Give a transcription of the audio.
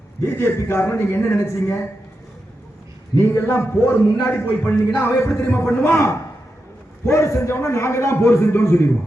BJP காரன் நீங்க என்ன நினைச்சீங்க? நீங்க எல்லாம் போர் முன்னாடி போய் பண்ணீங்கன்னா அவன் எப்படி தெரியுமா பண்ணுவான்? போர் செஞ்சவனா நாங்க தான் போர் செஞ்சோம்னு சொல்லிடுவான்.